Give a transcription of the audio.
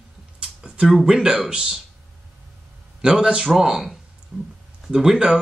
Through Windows. No, that's wrong. The Windows.